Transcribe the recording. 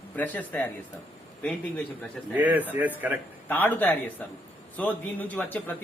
Brushes తయారు చేస్తారు, painting వేసే బ్రషెస్. Yes, correct. తాడు తయారు చేస్తారు. సో దీని నుంచి వచ్చే ప్రతి